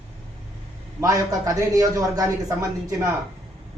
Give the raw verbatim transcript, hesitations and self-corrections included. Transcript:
మా యొక్క కదిరి నియోజకవర్గానికి సంబంధించిన.